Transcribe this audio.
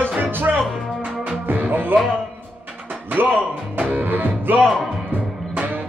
Been traveling a long, long, long.